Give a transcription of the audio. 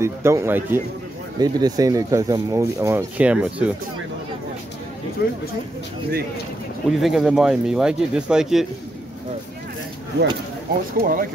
They don't like it. Maybe they're saying it because I'm on camera too. Which one? Which one? What do you think of the monument? You like it? Dislike it? What? Oh, it's cool. I like it.